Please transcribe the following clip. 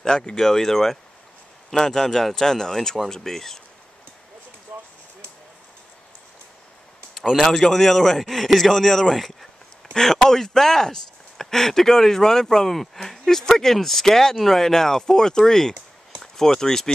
That could go either way. 9 times out of 10, though, inchworm's a beast. Oh, now he's going the other way. He's going the other way. Oh, he's fast. Dakota, he's running from him. He's freaking scatting right now. 4-3. 4-3 speed.